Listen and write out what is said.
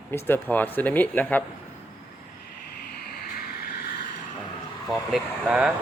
มิสเตอร์พอร์ตสึนามินะครับ ขอบเหล็กนะ